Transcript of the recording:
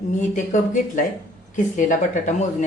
मी इथे कप घेतलाय खिसलेला बटाटा मोजण्या.